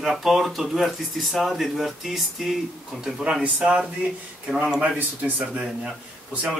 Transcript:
Rapporto due artisti sardi e due artisti contemporanei sardi che non hanno mai vissuto in Sardegna. Possiamo